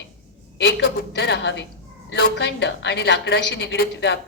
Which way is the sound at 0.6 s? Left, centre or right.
Left.